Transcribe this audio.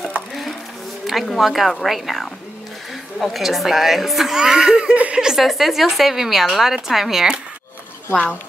I can walk out right now. Okay, just like bye. This. She says, sis, you're saving me a lot of time here. Wow.